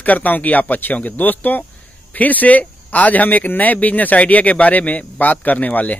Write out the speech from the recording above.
करता हूं कि आप अच्छे होंगे। दोस्तों, फिर से आज हम एक नए बिजनेस आइडिया के बारे में बात करने वाले हैं।